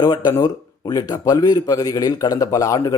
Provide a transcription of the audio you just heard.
கருவட்டனூர் உள்ளிட்ட பல்வேறு பகுதிகளில் கடந்த பல ஆண்டுகள்.